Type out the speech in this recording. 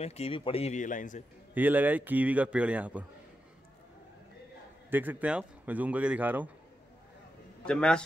Kiwi पड़ी हुई है लाइन से। ये लगा है कीवी का पेड़ यहाँ पर, देख सकते हैं आप, मैं जूम करके दिखा रहा हूँ। जब मैं आज